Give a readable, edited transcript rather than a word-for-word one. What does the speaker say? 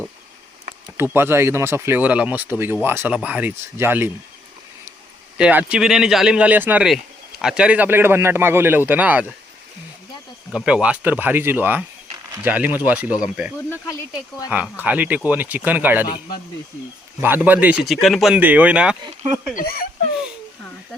तुपाचा एकदम असा फ्लेवर आला मस्तपैकी, वास आला भारीच जालिम. ते आजची बिर्याणी जालिम झाली असणार रे. आचारीच आपल्याकडे भन्नाट मागवलेलं होतं ना आज. गंप्या, वास तर भारीच इलो हा, जालिमच वास इलो गंप्या. पूर्ण खाली टेकवा. हा, खाली टेकू आणि चिकन काढा दे. भात भात देशी, चिकन पण दे, होय ना? हा.